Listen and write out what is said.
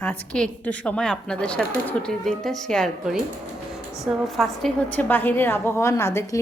আজকে একটু সময় আপনাদের সাথে ছুটির দিনটা শেয়ার করি। সো ফার্স্টেই হচ্ছে বাহিরের আবহাওয়া না দেখলে।